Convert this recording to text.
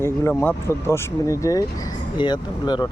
এগুলো মাত্র 10 মিনিটে এই এতগুলো রড।